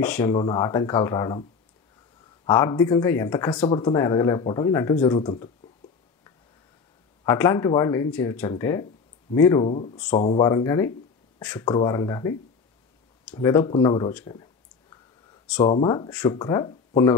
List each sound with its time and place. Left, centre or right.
0.0 s speech: centre
2.4 s speech: centre
7.2 s speech: centre